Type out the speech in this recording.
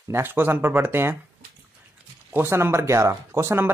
Next question पर बढ़ते हैं। Question number 11। Question number